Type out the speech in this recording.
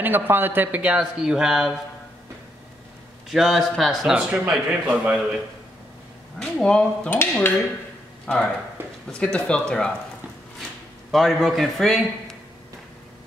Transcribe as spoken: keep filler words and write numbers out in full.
Depending upon the type of gasket you have, just past Don't strip my drain plug, by the way. I won't, don't worry. All right, let's get the filter off. I've already broken it free.